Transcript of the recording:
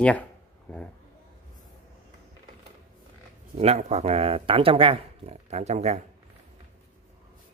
Nha. Nặng khoảng 800 g, 800 g.